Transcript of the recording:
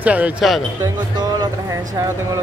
Charo. Tengo todos los trajes de Charo, tengo los